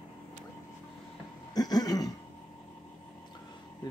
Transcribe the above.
The